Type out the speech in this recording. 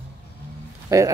Ayan.